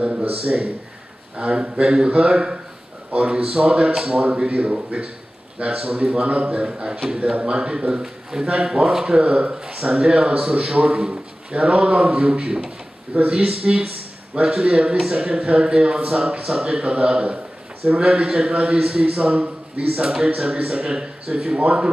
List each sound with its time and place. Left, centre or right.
0.3 s a man's voice: right
4.4 s a man's voice: right
7.2 s a man's voice: right
10.9 s speech: centre
11.5 s a man's voice: right
20.0 s a man's voice: right